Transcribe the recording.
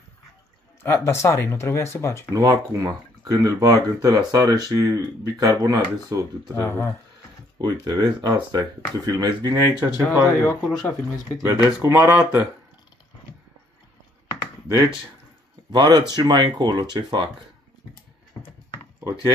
A, dar sare nu trebuia să bagi. Nu acum, când îl bag în la sare și bicarbonat de sodiu trebuie. Aha. Uite, vezi? Asta e. Tu filmezi bine aici ce fac Da, eu acolo așa filmez pe tine. Vedeți cum arată? Deci, vă arăt și mai încolo ce fac. Ok?